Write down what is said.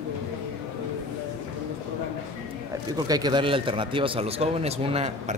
Yo creo que hay que darle alternativas a los jóvenes, una.